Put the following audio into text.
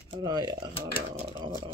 Hold on, y'all. Hold on, hold on, hold on.